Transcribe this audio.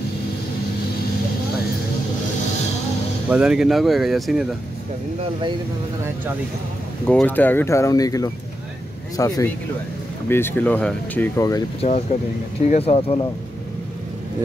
वजन कितना होएगा यासीन एदा? गोश्त है 18-19 किलो, साफी 20 किलो है। ठीक हो गया जी, 50 का देंगे। ठीक है, साथ वाला।